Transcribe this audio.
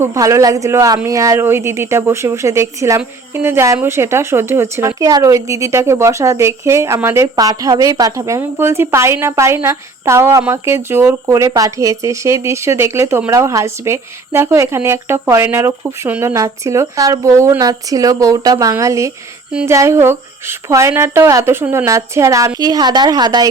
খুব ভালো লাগছিল। আমি আর ওই দিদিটা বসে বসে দেখছিলাম, কিন্তু জামাইবাবু সেটা সহ্য হচ্ছিল না। আর ওই দিদিটাকে বসা দেখে আমাদের পাঠাবেই পাঠাবে। আমি বলছি পারি না পারি না, তাও আমাকে জোর করে পাঠিয়েছে। সেই দৃশ্য দেখলে তোমরাও হাসবে। দেখো এখানে একটা ফরেনারও খুব সুন্দর নাচছিল, তার বউও নাচছিল, বউটা বাঙালি। যাই হোক, ফরেনারটাও এত সুন্দর নাচছে, আর আমি কি হাদার হাদা।